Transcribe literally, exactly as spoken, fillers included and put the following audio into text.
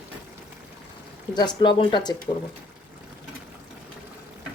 Just লবণটা check করব।